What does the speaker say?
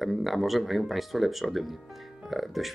A może mają Państwo lepsze ode mnie doświadczenie.